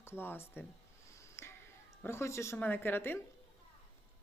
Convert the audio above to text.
Вкласти. Враховуючи, що в мене кератин.